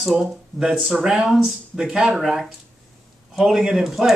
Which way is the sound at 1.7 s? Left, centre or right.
Centre.